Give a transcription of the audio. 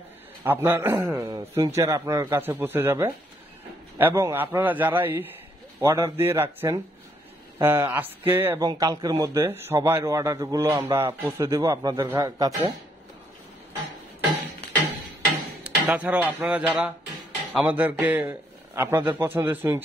আপনার swing chair আপনার কাছে পৌঁছে যাবে। এবং আপনারা যারাই অর্ডার দিয়ে রাখছেন, আজকে এবং কালকের মধ্যে সবার অর্ডারগুলো আমরা পৌঁছে দেব আপনাদের কাছে। তাছাড়াও আপনারা যারা আমাদেরকে আপনাদের পছন্দের সুইং